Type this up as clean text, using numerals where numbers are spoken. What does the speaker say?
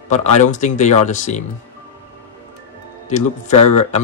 But I don't think they are the same. They look very, I